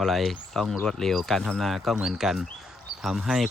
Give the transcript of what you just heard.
อะไรต้องรวดเร็วการทำนาก็เหมือนกัน ทำให้